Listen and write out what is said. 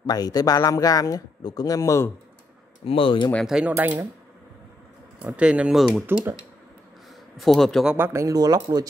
7 tới 35 gram nhé, độ cứng M. M nhưng mà em thấy nó đanh lắm. Nó trên M một chút đó. Phù hợp cho các bác đánh lua lóc lua.